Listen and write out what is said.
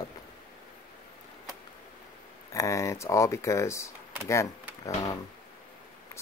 And it's all because, again,